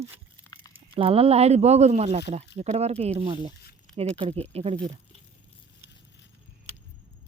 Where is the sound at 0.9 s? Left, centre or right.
Right.